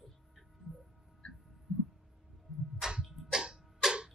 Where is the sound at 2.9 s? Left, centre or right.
Centre.